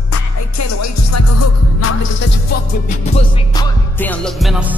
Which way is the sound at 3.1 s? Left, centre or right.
Centre.